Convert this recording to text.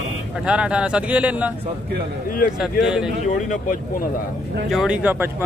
18 18 सदके लेना। सदके वाले। ये सदके वाले। जोड़ी ना 55,000। जोड़ी का 55।